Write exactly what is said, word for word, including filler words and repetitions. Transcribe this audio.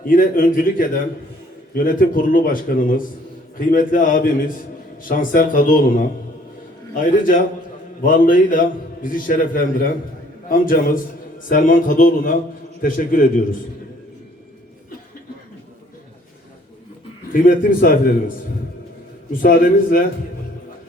Yine öncülük eden Yönetim Kurulu Başkanımız, kıymetli abimiz Şansel Kadıoğlu'na, ayrıca varlığıyla bizi şereflendiren amcamız Selman Kadıoğlu'na teşekkür ediyoruz. Kıymetli misafirlerimiz, müsaadenizle.